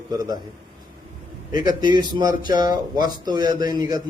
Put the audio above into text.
करत आहे. एका 23 मार्चच्या वास्तव या दैनिकात.